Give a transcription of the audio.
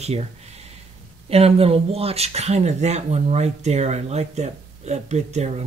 Here. And I'm going to watch kind of that one right there. I like that bit there.